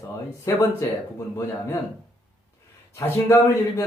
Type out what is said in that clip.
세 번째 부분은 뭐냐면 자신감을 잃으면.